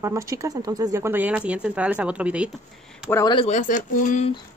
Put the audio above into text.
Más chicas, entonces ya cuando lleguen la siguiente entrada les hago otro videito. Por ahora les voy a hacer un